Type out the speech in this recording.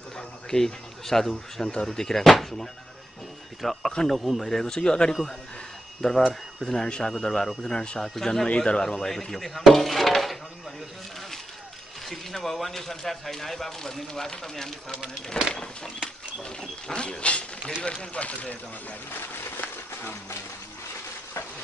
केही साधु सन्तहरू देखिरहेको छु म। भित्र अखण्ड होम भइरहेको छ। यो अगाडिको दरबार पृथ्वीनारायण शाहको दरबार हो। पृथ्वीनारायण शाहको जन्म यही दरबारमा भएको थियो। श्रीकृष्ण भगवान यो संसार छैन है बाबु भनिदिनु भएको छ, तपाईँ हामीले छ भनेर फेरि कस्तो छ यो चमत्कारी।